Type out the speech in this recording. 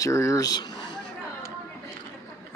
Interiors.